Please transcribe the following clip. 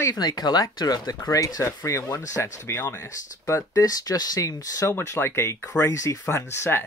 Not even a collector of the Creator 3-in-1 sets, to be honest, but this just seemed so much like a crazy fun set.